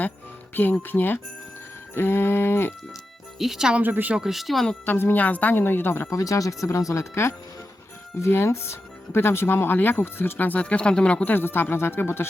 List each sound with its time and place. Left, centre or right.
0.5 s speech: left
3.3 s speech: centre
3.8 s a woman's voice: right
4.1 s speech: centre
4.9 s speech: left
6.1 s speech: left
10.3 s speech: left
11.3 s speech: left